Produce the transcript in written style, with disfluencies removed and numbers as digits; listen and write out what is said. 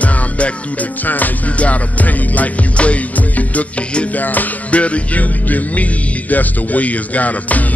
Now I'm back through the time, you gotta pay like you weigh when you duck your head down. Better you than me, that's the way it's gotta be.